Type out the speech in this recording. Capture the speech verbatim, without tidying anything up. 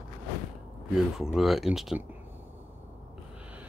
Beautiful, look at that, instant.